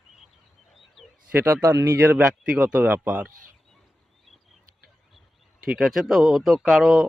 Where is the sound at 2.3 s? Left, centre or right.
Centre.